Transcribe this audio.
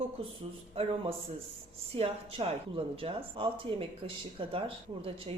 Kokusuz, aromasız, siyah çay kullanacağız. 6 yemek kaşığı kadar burada çayımız.